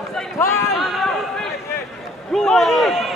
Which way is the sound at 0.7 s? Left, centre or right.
Centre.